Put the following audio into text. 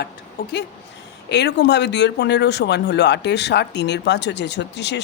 ওকে, এইরকমভাবে 2-এর 15 সমান হলো 8-এর 60, 3-এর 5 হচ্ছে 36-এর।